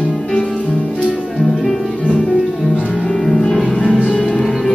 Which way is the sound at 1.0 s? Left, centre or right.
Centre.